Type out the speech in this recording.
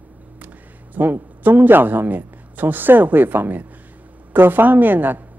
从宗教上面，从社会方面，各方面呢。